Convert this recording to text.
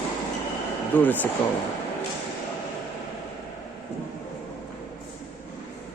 Дуже цікаво.